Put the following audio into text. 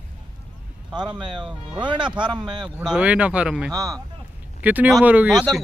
Farm है, Rohina farm में घोड़ा। रोहिणा फार्म में। हाँ। कितनी उम्र होगी इसकी?